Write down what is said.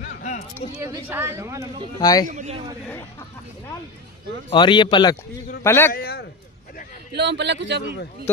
ये विशाल। हाय। और ये पलक। पलक लो हम पलक कुछ अब। तो।